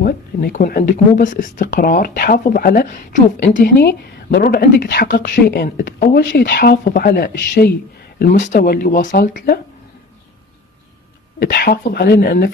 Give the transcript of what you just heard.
إنه يكون عندك مو بس استقرار، تحافظ على، شوف أنت هني ضروري عندك تحقق شيئين. أول شيء تحافظ على الشيء المستوى اللي وصلت له، تحافظ عليه لأن.